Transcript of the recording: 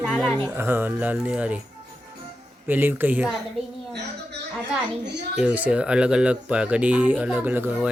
લાલ. હા, લાલની આરી. પેલી કઈ છે? વાદળીની આ તો આની. એવું છે, અલગ અલગ પાઘડી અલગ અલગ હોય.